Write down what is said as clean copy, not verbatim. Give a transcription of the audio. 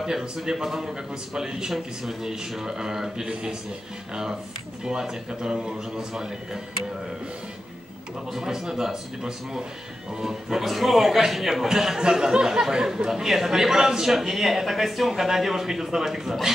Во-первых, судя по тому, как выступали девчонки сегодня еще, пели песни в платьях, которые мы уже назвали как выпускной, да, судя по всему, вот. Выпускного у Кати не было. Да, поэтому, да. Нет, это Мне понравилось еще. Не, это костюм, когда девушка идет сдавать экзамен.